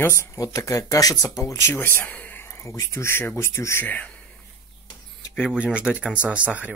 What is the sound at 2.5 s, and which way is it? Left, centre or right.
Speech, left.